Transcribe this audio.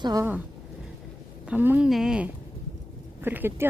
밥 먹네. 그렇게 뛰어.